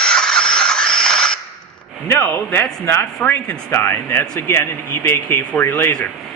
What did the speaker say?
No, that's not Frankenstein. That's, again, an eBay K40 laser.